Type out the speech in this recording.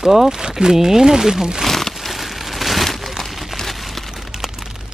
Gaufres كلينا بهم.